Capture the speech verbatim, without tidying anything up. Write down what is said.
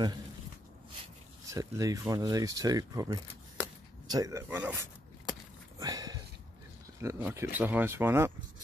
So leave one of these two, probably take that one off. Looked like it was the highest one up.